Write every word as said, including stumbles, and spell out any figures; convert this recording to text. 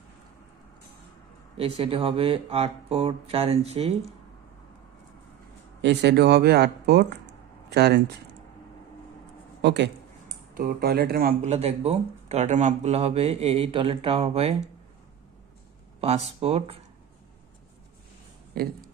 এই সাইডে হবে আট ফুট চার ইঞ্চি, এই সাইডে হবে আট ফুট চার ইঞ্চি। ওকে, তো টয়লেটের মাপগুলো দেখব। টয়লেটের মাপগুলো হবে, এই টয়লেটটা হবে পাঁচ ফুট।